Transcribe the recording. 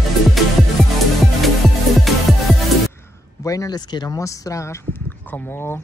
Bueno, les quiero mostrar cómo